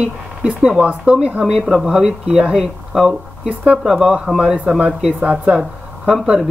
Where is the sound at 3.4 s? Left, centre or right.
Right.